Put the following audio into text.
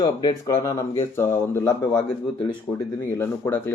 ಅಪ್ಡೇಟ್ಸ್ಗಳನ್ನ ನಮಗೆ ಒಂದು ಲಭ್ಯವಾಗಿದ್ವು ತಿಳಿಸ್ಕೊಟ್ಟಿದ್ದೀನಿ. ಎಲ್ಲನೂ ಕೂಡ.